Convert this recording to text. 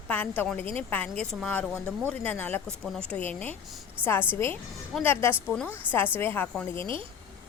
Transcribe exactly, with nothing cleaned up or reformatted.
PAN ತೊಗೊಂಡಿದ್ದೀನಿ. ಪ್ಯಾನ್ಗೆ ಸುಮಾರು ಒಂದು ಮೂರಿಂದ ನಾಲ್ಕು ಸ್ಪೂನಷ್ಟು ಎಣ್ಣೆ, ಸಾಸಿವೆ, ಒಂದು ಅರ್ಧ ಸ್ಪೂನು ಸಾಸಿವೆ ಹಾಕ್ಕೊಂಡಿದ್ದೀನಿ.